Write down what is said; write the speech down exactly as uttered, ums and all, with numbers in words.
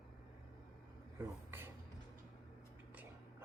이렇게.